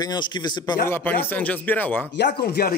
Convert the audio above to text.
Pieniążki wysypywała, a pani sędzia zbierała. Jaką wiarygodność?